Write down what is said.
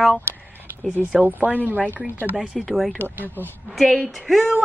This is so fun, and Ryker is the bestest director ever. Day 2.